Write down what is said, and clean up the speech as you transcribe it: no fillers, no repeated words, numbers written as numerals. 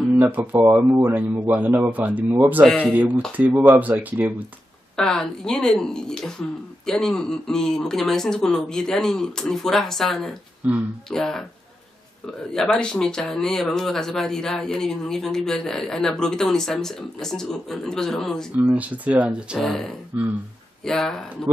Na papa wawe mubonanye mu Rwanda n'abavandimwe, wabyakiriye gute? Bo babyakiriye gute? Ah, nyine yani ni mu Kinyamulenge sinzi ukuntu ubyita, yani ni furaha sana. Ya, barishimye cyane, bamwe bakaza barira, yani ibintu nk'ibyo ngibyo. Ari na bro bita ngo ni Sami, sinzi, ndibazo uramuzi. Ni inshuti yanjye cyane. Ya.